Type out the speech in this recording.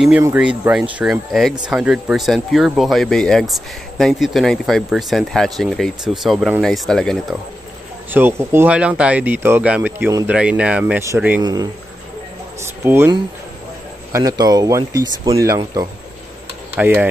Premium grade brine shrimp eggs, 100% pure Bohai Bay eggs, 90 to 95% hatching rate. So sobrang nice talaga nito. So kukuha lang tayo dito gamit yung dry na measuring spoon. Ano to? 1 teaspoon lang to. Ayan.